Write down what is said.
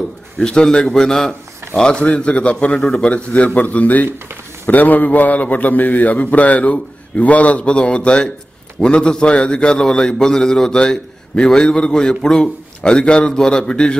ఇష్టం లేకపోయినా ఆశ్రయించక తప్పనటువంటి పరిస్థితి ఏర్పడుతుంది. ప్రేమ వివాహాల పట్ల మీ అభిప్రాయాలు వివాదాస్పదం అవుతాయి. ఉన్నత స్థాయి అధికారుల వల్ల ఇబ్బందులు ఎదురవుతాయి. మీ వైర్వర్గం ఎప్పుడూ అధికారుల ద్వారా పిటిషన్.